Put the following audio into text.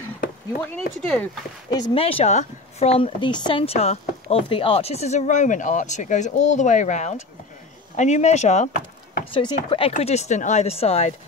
What you need to do is measure from the centre of the arch. This is a Roman arch, so it goes all the way around. And you measure, so it's equidistant either side.